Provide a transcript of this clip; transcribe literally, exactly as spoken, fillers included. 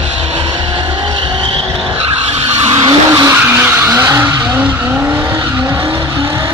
(no speech)